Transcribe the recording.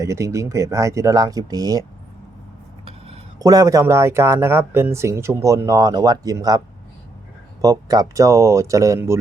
ยวจะทิ้งลิงก์เพจไว้ให้ที่ด้านล่างคลิปนี้ คู่แรกประจำรายการนะครับ เป็นสิงห์ชุมพลนอนวัดยิมครับ พบกับเจ้าเจริญบุญ